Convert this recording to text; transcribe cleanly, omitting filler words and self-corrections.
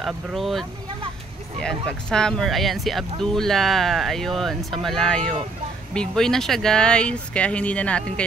Abroad. Ayan, pag summer, ayan si Abdullah, ayun, sa malayo. Big boy na siya, guys, kaya hindi na natin